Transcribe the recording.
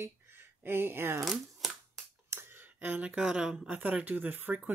AM. And I thought I'd do the frequency.